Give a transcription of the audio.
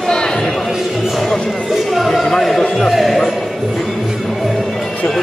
Nie ma. Nie mają do 13.